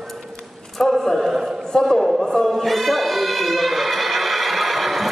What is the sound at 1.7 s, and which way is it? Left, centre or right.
Speech, centre.